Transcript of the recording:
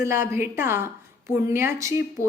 भेटा पुण्याची.